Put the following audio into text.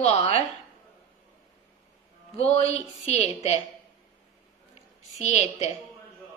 Are. Voi siete. Siete.